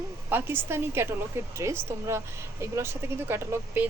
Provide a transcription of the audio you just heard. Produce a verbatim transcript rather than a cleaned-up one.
Pakistani ক্যাটালগের dress. তোমরা এগুলোর সাথে কিন্তু ক্যাটালগ পেয়ে।